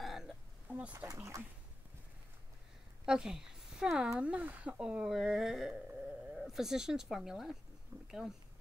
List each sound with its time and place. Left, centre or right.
0.0 s a sound: centre
0.7 s speech: centre
1.0 s speech: right
3.1 s speech: centre